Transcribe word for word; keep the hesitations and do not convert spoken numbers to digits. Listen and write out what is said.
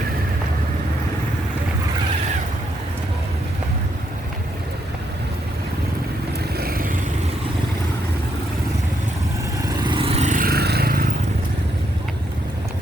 (no speech)